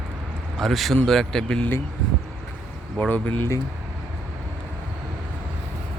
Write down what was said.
আরো সুন্দর একটা বিল্ডিং, বড় বিল্ডিং।